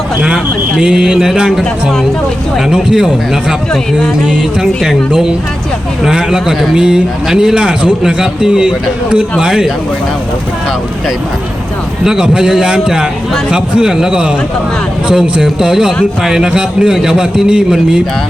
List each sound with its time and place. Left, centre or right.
0.8 s a man's voice: centre
2.6 s a man's voice: centre
4.6 s a man's voice: centre
12.0 s a man's voice: centre